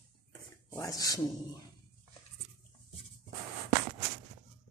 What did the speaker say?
Watch me.